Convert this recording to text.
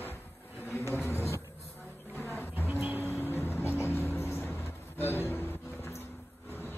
In the name of Jesus Christ.